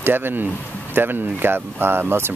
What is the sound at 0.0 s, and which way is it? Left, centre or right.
Speech, right.